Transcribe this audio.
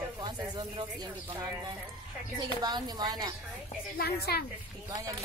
Kuan sa Zonrox iyang gibangagan. Unsa gibangan ni mo ana? Langsang. Ikuan niya.